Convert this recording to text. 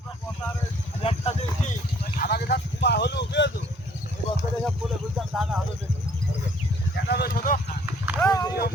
আমি একটা জিনিস কি, আমাকে থাক কুমা হলো বুঝেছো, এই বছরে সব বলে বুঝলাম টাকা হবে বেশি। কেন হবে শোনো।